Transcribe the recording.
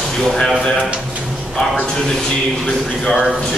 You'll have that opportunity with regard to.